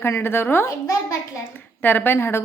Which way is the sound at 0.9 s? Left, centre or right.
Left.